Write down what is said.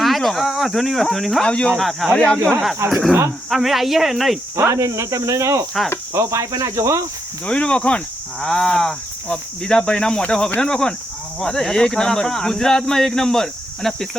વાંધો નહીં, વાંધો નહીં, હો. આવજો. હા. ફરી આવજો ને. આવજો, હા. અમે આવીએ હે નહીં. હા, નહીં, તમે નહીં આવો. હા. હો, પાઇપ નાખજો હો. જોયું ને વખણ? હા. બીજા ભાઈના મોઢે હોભરે ને વખણ? અરે એક નંબર, ગુજરાતમાં એક નંબર અને.